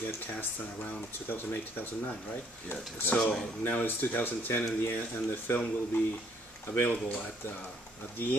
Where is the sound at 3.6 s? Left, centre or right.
Left.